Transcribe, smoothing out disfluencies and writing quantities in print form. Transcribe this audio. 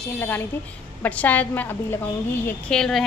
Machine लगानी थी, but शायद मैं अभी लगाऊंगी। ये खेल रहे हैं।